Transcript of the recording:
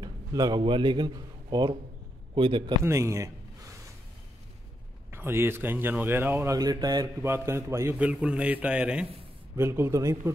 लगा हुआ है, लेकिन और कोई दिक्कत नहीं है। और ये इसका इंजन वगैरह। और अगले टायर की बात करें तो भाई बिल्कुल नए टायर हैं, बिल्कुल तो नहीं।